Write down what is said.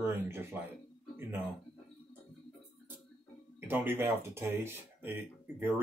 And just like, you know, it don't leave out the taste. It very.